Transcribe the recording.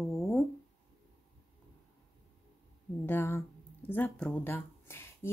Запруда.